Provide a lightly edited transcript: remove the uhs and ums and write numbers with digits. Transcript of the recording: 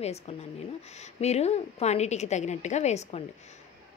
వేసుకున్నాను నేను. మీరు క్వాంటిటీకి తగినట్టుగా వేసుకోండి.